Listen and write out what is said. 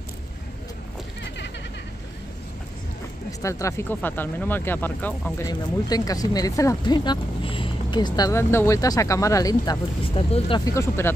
Está el tráfico fatal, menos mal que he aparcado, aunque si me multen casi merece la pena que estar dando vueltas a cámara lenta, porque está todo el tráfico súper.